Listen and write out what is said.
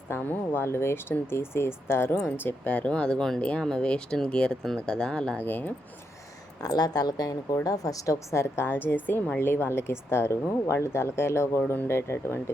వాళ్ళు వేస్ట్ని తీసి ఇస్తారు అని చెప్పారు. అదిగోండి ఆమె వేస్ట్ని గీరుతుంది కదా, అలాగే అలా తలకాయను కూడా ఫస్ట్ ఒకసారి కాల్ చేసి మళ్ళీ వాళ్ళకి ఇస్తారు. వాళ్ళు తలకాయలో కూడా ఉండేటటువంటి.